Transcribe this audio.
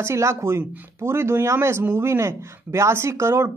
लाख हुई। पूरी दुनिया में इस मूवी ने 82 करोड़।